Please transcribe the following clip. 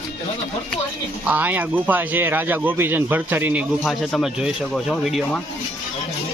આ અહીંયા ગુફા છે, રાજા ગોપીચંદ ભરથરીની ગુફા છે, તમે જોઈ શકો છો વિડીયોમાં.